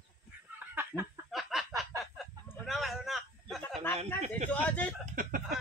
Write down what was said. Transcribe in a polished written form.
Una, una. Diretso aja.